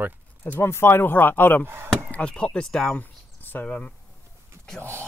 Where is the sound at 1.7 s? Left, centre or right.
Right.